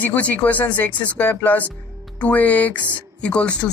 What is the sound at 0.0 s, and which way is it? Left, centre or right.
Speech, left.